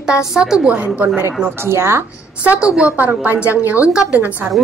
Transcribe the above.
Satu buah handphone merek Nokia, satu buah parang panjang yang lengkap dengan sarung.